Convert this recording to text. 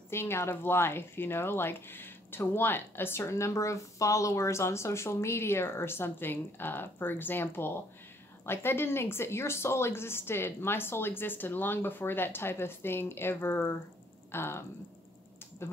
Thing out of life, you know, like to want a certain number of followers on social media or something, for example. Like that didn't exist. Your soul existed, my soul existed long before that type of thing ever,